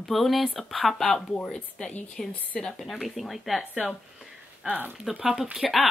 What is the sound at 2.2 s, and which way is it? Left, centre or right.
Speech, centre.